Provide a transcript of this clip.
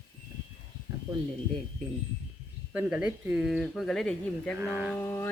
ถ้าคนเล่นเลขเป็น เพิ่นก็เลยถือเพิ่นก็เลยได้ยิ้มจักหน้อ